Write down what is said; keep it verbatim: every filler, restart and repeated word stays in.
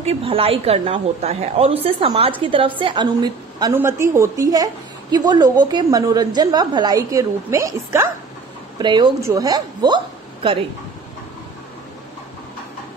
की भलाई करना होता है और उसे समाज की तरफ से अनुमति होती है कि वो लोगों के मनोरंजन व भलाई के रूप में इसका प्रयोग जो है वो करे।